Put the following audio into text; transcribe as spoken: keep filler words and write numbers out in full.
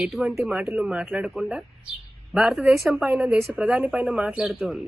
ఎటువంటి మాటలు మాట్లాడకుండా భారతదేశం పైన, దేశ ప్రధాని పైన మాట్లాడుతూ ఉంది.